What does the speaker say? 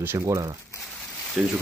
就先过来了，先去。